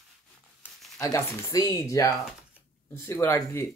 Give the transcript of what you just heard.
I got some seeds, y'all. Let's see what I get.